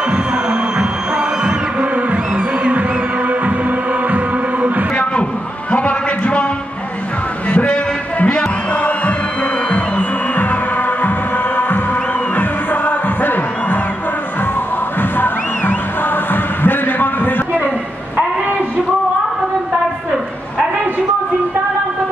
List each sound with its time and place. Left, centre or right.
0.1 s music: centre
2.3 s music: centre
4.1 s music: right
5.7 s a sound: left
7.5 s music: left
12.4 s music: left
15.0 s music: left
16.6 s a sound: left